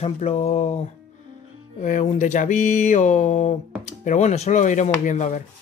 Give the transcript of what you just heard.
Ejemplo, un déjà vu o... Pero bueno, eso lo iremos viendo a ver.